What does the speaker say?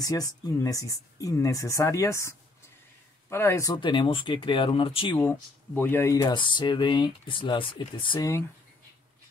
Innecesarias. Para eso tenemos que crear un archivo. Voy a ir a cd /etc.